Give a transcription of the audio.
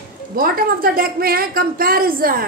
Bottom of the deck में है comparison.